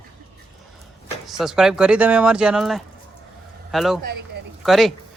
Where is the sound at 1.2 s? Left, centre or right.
Centre.